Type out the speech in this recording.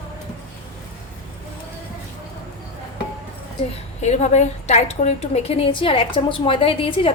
এরভাবে tight করে একটু মেখে নিয়েছি, আর 1 চামচ ময়দাই দিয়েছি।